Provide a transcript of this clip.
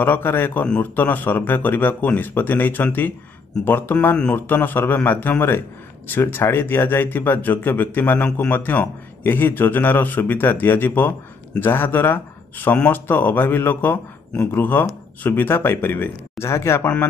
ସରକାର ଏକ ନୂତନ ସର୍ଭେ କରିବାକୁ ନିଷ୍ପତ୍ତି ନେଇଛନ୍ତି। ବର୍ତ୍ତମାନ ନୂତନ ସର୍ଭେ ମାଧ୍ୟମରେ ଛାଡ଼ି ଦିଆଯାଇଥିବା ଯୋଗ୍ୟ ବ୍ୟକ୍ତିମାନଙ୍କୁ ମଧ୍ୟ ଏହି ଯୋଜନାର ସୁବିଧା ଦିଆଯିବ, ଯାହାଦ୍ୱାରା ସମସ୍ତ ଅଭାବୀ ଲୋକ ଗୃହ ସୁବିଧା ପାଇପାରିବେ। ଯାହାକି ଆପଣମାନେ।